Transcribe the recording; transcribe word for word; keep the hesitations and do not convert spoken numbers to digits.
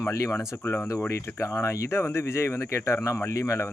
மல்லி மனசுக்குள்ளே வந்து ஓடிட்டு இருக்கு. ஆனால் இதை வந்து விஜய் வந்து கேட்டாருன்னா மல்லி மேலே.